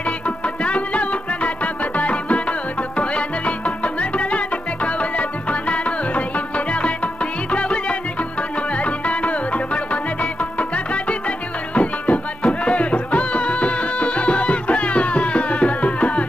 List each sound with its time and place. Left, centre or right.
0.7 s music: left
10.6 s music: left